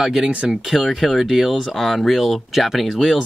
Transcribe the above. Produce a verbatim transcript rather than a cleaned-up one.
Getting some killer, killer deals on real Japanese wheels.